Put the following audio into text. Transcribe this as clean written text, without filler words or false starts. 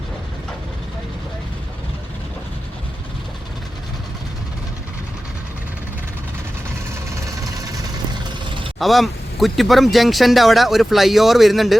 അപ്പം കുറ്റിപ്പുറം ജംഗ്ഷന്റെ അവിടെ ഒരു ഫ്ലൈ ഓവർ വരുന്നുണ്ട്.